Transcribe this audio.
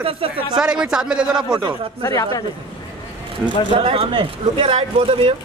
Sir एक minute साथ में दे दो ना फोटो। सर यहाँ पे आ जाइए। Sir सामने। Look right both of you.